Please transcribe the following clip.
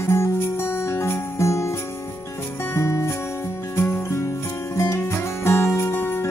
(no speech)